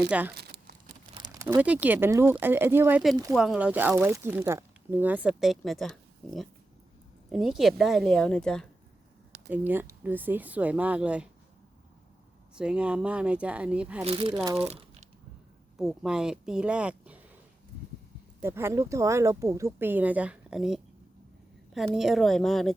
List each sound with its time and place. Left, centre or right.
0.1 s speech: centre
0.3 s crumpling: right
1.2 s speech: centre
9.5 s speech: centre
12.5 s speech: centre
14.0 s speech: right
14.3 s speech: centre
15.8 s speech: centre
18.4 s speech: centre